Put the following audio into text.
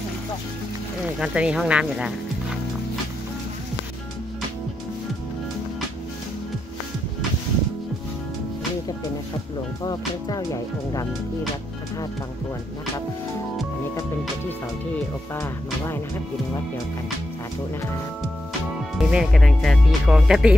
มันจะมีห้องน้ำอยู่แล้ว นี่จะเป็นนะครับหลวงพ่อพระเจ้าใหญ่องค์ดำที่วัดพระธาตุบางพวนนะครับ อันนี้ก็เป็นจุดที่สองที่โอป้ามาไหว้นะครับอยู่ในวัดเดียวกันสาธุนะครับ นี่แม่กำลังจะตีของจะตี